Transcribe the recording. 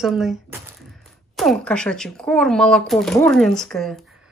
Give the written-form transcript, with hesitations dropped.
Ну, кошачий корм, молоко бурнинское.